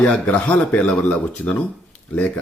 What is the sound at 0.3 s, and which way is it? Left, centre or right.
Speech, centre.